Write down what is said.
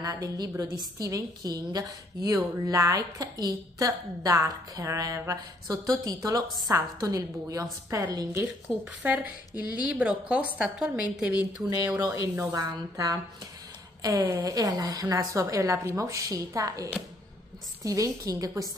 Del libro di Stephen King, You Like It Darker, sottotitolo Salto nel buio, Sperling e Kupfer. Il libro costa attualmente 21,90 euro. È la prima uscita e Stephen King questo.